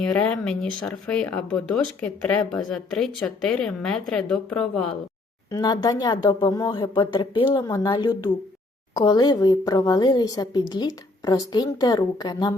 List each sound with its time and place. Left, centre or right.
0.1 s speech: centre
5.5 s a woman's voice: centre